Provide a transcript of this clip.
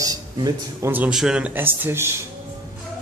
Mit unserem schönen Esstisch.